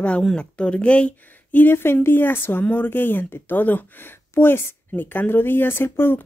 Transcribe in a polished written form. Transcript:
Un actor gay y defendía su amor gay ante todo. Pues Nicandro Díaz, el productor.